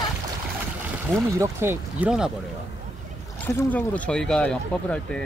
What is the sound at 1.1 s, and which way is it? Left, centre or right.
Speech, centre.